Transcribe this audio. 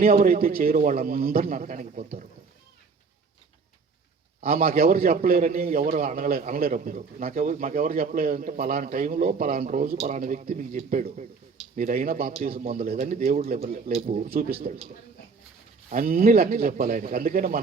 ఎవరైతే చేయరో వాళ్ళందరూ నరకానికి పోతారు. మాకెవరు చెప్పలేరని ఎవరు అనలేరు. అప్పుడు మాకెవరు చెప్పలేరంటే పలానా టైంలో పలానా రోజు పలానా వ్యక్తి మీకు చెప్పాడు, మీరైనా బాప్తీసం పొందలేదని దేవుడు లేపు చూపిస్తాడు. అన్ని లెక్క చెప్పాలి ఆయనకి. అందుకని మన